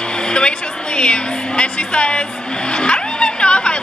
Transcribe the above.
The waitress leaves and she says, I don't even know if I